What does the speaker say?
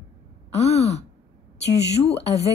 Ah, tu joues avec.